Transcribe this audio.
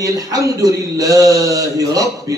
الحمد لله رب.